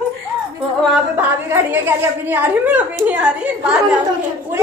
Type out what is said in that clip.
वहाँ पे भाभी खड़ी है, कह रही अभी नहीं आ रही, मैं अभी नहीं आ रही, बाद में। पूरी।